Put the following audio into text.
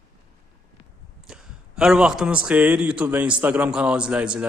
Hər vaxtınız xeyir, YouTube və Instagram kanalı izləyiciləri.